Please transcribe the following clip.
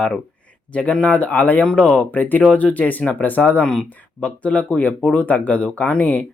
జగన్నాథ్ ఆలయంలో ప్రతిరోజు చేసిన ప్రసాదం భక్తులకు ఎప్పుడూ తగ్గదు. కానీ.